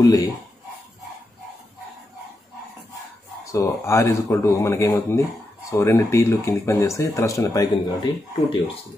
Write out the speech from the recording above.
Pulley. So R is equal to మనకేమవుతుంది? So రెండు టీలు కిందికి పనిచేస్తే థ్రస్ట్ అనేది పైకి ఉంది కాబట్టి 2T వస్తుంది.